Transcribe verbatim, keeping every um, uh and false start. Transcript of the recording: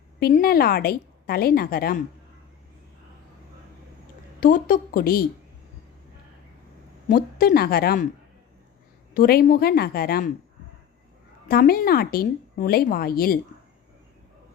பின்னலாடை தலைநகரம். தூத்துக்குடி. முத்து நகரம், துறைமுக நகரம், தமிழ்நாட்டின் நுழைவாயில்.